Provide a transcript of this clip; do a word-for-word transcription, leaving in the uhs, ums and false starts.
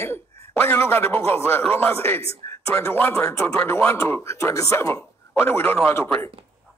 When you look at the book of uh, Romans eight, twenty-one, twenty-two, twenty-one to twenty-seven, only we don't know how to pray.